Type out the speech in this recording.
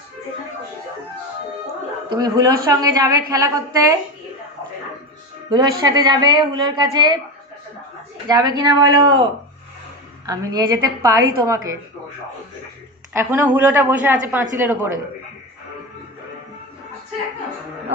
তুমি হুলোর সঙ্গে যাবে খেলা করতে? হুলোর সাথে যাবে? হুলোর কাছে যাবে কিনা বলো? আমি নিয়ে যেতে পারি তোমাকে। এখনো হুলোটা বসে আছে পাঁচিলের ওপরে।